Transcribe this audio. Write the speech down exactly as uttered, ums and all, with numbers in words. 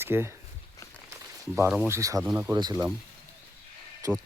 আজকে বারো মাসে সাধনা করেছিলাম।